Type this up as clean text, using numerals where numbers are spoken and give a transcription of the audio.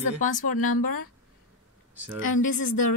The passport number. So, and this is the